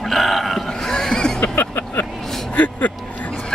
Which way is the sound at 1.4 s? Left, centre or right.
Left.